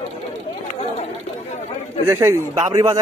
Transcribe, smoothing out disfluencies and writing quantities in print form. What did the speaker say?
ওই যে সেই বাবরি বাজার।